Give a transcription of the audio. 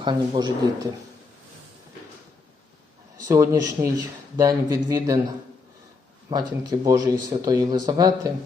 Кохані Божі діти. Сьогоднішній день відвідин Матінки Божої Святої Єлизавети.